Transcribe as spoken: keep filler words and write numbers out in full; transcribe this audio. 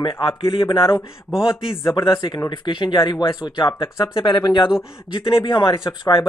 मैं आपके लिए बना रहा हूँ। बहुत ही ज़बरदस्त एक नोटिफिकेशन जारी हुआ है, सोचा आप तक सबसे पहले पहुंचा दूं। जितने भी हमारे सब्सक्राइबर।